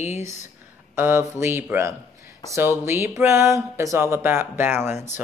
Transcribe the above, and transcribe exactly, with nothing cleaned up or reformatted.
Of Libra. So Libra is all about balance.